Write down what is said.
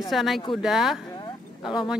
Bisa naik kuda. Kalau mau.